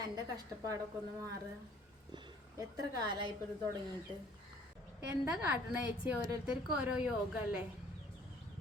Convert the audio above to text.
എന്റെ കഷ്ടപ്പാടൊക്കെ ഒന്ന് മാറുക. എത്ര കാലമായി ഇപ്പോൾ ഇത് തുടങ്ങിയിട്ട്? എന്താ കാട്ടണ ചേച്ചി, ഓരോരുത്തർക്കും ഓരോ യോഗ അല്ലേ?